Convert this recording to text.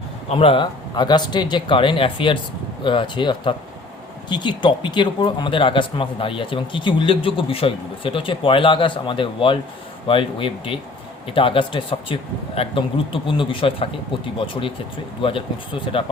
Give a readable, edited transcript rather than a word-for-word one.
আমরা আগস্টের যে কারেন্ট অ্যাফেয়ার্স আছে, অর্থাৎ কী কী টপিকের উপর আমাদের আগস্ট মাসে দাঁড়িয়ে আছে এবং কী কী উল্লেখযোগ্য বিষয়গুলো, সেটা হচ্ছে 1 আগস্ট আমাদের world wide web day. এটা আগস্টের সবচেয়ে একদম গুরুত্বপূর্ণ বিষয় থাকে প্রতি বছরের ক্ষেত্রে। 2025-এও সেটা।